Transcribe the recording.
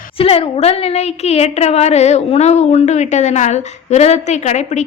சிலர் உடல்நிலைக்கு ஏற்றவாறு உணவு உண்டு விட்டதனால் விரதத்தை கடைபிடிக்க.